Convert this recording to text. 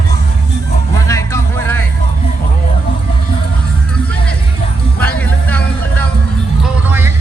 ว่าไงก้องห้วยไร่ โอ้โห ไม่นี่ ลือดาว ลือดาวโกน้อย